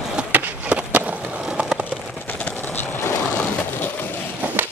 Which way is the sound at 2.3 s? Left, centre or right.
Left.